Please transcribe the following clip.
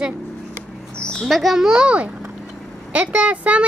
Богомолы — это самые